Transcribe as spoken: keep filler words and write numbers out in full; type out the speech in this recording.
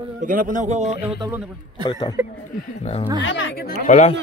¿Por qué no le ponemos juego a esos tablones, pues? Ahí está. No. Hola.